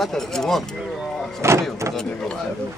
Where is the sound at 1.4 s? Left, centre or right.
Right.